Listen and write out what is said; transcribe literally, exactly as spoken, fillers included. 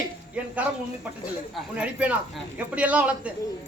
என் கரம் உண்மைப்பட்டதில்லை. உன்னை அடிப்பேனா? எப்படியெல்லாம் வளர்த்து.